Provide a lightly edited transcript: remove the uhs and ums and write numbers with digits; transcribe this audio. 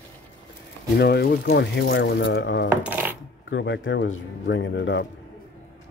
You know, it was going haywire when the girl back there was ringing it up.